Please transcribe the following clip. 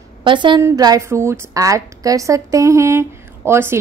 पसंद dry fruits add कर सकते हैं और।